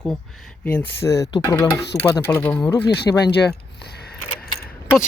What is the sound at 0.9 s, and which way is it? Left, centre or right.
Speech, left.